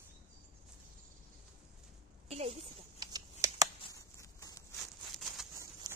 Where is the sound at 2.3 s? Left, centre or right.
Right.